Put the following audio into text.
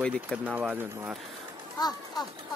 कोई दिक्कत ना, आवाज मत मार।